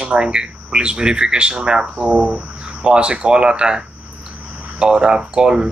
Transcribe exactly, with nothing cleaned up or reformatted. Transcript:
आएंगे। Police verification में आपको वहाँ से कॉल आता है और आप कॉल।